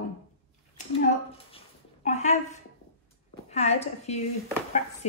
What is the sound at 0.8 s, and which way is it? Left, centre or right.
Speech, left.